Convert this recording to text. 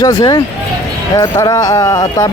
আছে, তারা।